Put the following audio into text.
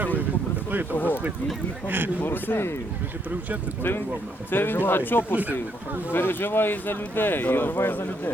Це він, а що посив? Переживає за людей. Переживає за людей.